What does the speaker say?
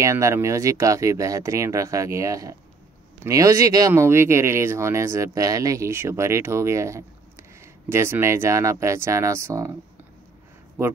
के अंदर म्यूजिक काफ़ी बेहतरीन रखा गया है। म्यूजिक मूवी के रिलीज़ होने से पहले ही सुपरहिट हो गया है, जिसमें जाना पहचाना सॉन्ग।